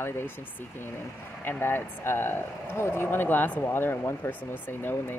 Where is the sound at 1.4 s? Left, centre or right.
Left.